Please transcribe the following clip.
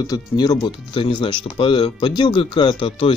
Этот не работает. Это не значит, что подделка какая-то, то.